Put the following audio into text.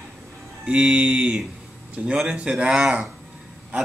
Y señores, será.